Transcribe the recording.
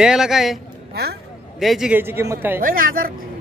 द्यायला काय आहे? द्यायची घ्यायची किंमत काय? होईल हजार.